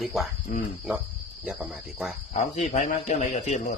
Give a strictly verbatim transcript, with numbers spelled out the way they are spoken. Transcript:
ดีกว่า อืม เนาะอย่าประมาทดีกว่า เอาสิไผมักจังไดก็ซื้อรถ